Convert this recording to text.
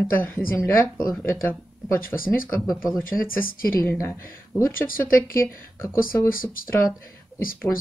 Эта земля, эта почвосмесь как бы получается стерильная. Лучше все-таки кокосовый субстрат использовать.